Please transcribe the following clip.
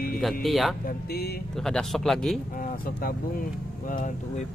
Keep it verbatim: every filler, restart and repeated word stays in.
Diganti ya. Ganti. Terus ada sok lagi. Uh, sok tabung uh, untuk W P.